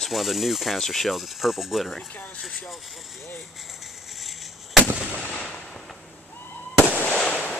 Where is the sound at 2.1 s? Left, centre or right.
Left.